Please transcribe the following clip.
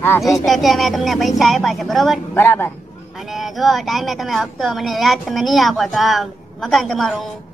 20% મેં તમને પૈસા આપ્યા છે, બરોબર? બરાબર. અને જો ટાઈમે તમે હપ્તો મને વ્યાજ તમે નહીં આપો તો આ મકાન તમારું હું.